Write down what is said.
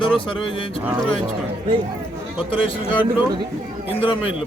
అందరూ సర్వే చేయించుకుంటూ రాయించుకోండి. కొత్త రేషన్ కార్డులు, ఇందిరమ్మ ఇల్లు.